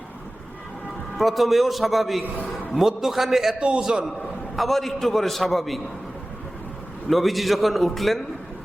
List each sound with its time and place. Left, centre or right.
1.1 s a man's voice: centre
3.6 s a man's voice: right
4.5 s a man's voice: centre
7.1 s a man's voice: centre